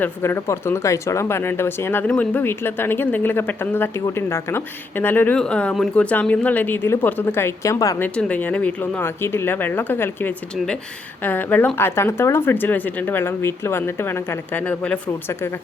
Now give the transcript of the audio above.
ഷർഫുഖാനോട് പുറത്തുനിന്ന് കഴിച്ചോളാൻ പറഞ്ഞിട്ടുണ്ട്. പക്ഷേ ഞാൻ അതിന് മുൻപ് വീട്ടിലെത്താണെങ്കിൽ എന്തെങ്കിലുമൊക്കെ പെട്ടെന്ന് തട്ടിക്കൂട്ടി ഉണ്ടാക്കണം. എന്നാലൊരു മുൻകൂർ ജാമ്യം എന്നുള്ള രീതിയിൽ പുറത്തുനിന്ന് കഴിക്കാൻ പറഞ്ഞിട്ടുണ്ട്. ഞാൻ വീട്ടിലൊന്നും ആക്കിയിട്ടില്ല. വെള്ളമൊക്കെ കലക്കി വെച്ചിട്ടുണ്ട്. വെള്ളം, തണുത്ത വെള്ളം ഫ്രിഡ്ജിൽ വെച്ചിട്ടുണ്ട്. വെള്ളം വീട്ടിൽ വന്നിട്ട് വേണം കലക്കാൻ. അതുപോലെ ഫ്രൂട്ട്സൊക്കെ കട്ട്